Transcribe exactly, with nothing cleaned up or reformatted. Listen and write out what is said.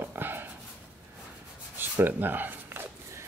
Spread now.